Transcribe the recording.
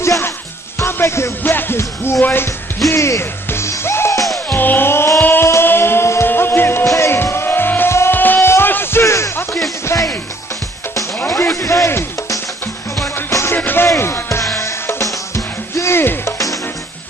Got. I'm making records, boy. Yeah. Oh, I'm getting paid. Oh, shit. I'm getting paid. I'm getting paid. I'm getting paid. Yeah.